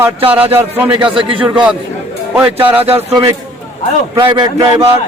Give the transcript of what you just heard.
আর 4000 শ্রমিক আছে কিশোরগঞ্জ, ওই 4000 শ্রমিক প্রাইভেট ড্রাইভার।